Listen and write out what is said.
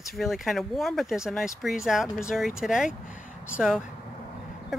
It's really kind of warm, but there's a nice breeze out in Missouri today. So.